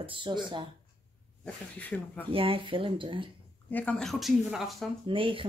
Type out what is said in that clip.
Sosa. Even je film. Ja, hij filmt er. Je kan echt goed zien van de afstand. 9.